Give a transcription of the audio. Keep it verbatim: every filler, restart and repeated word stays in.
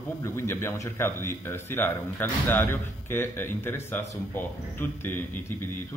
Pubblico, quindi abbiamo cercato di eh, stilare un calendario che eh, interessasse un po' tutti i tipi di turisti.